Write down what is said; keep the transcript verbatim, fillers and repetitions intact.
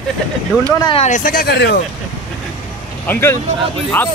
ढूंढो ना यार, ऐसा क्या कर रहे हो? अंकल, आप।